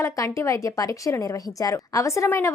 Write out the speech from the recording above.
కంటి వైద్య పరీక్షలు నిర్వహించారు. అవసరమైన